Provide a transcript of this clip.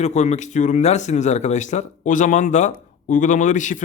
Koymak istiyorum derseniz arkadaşlar, o zaman da uygulamaları şifre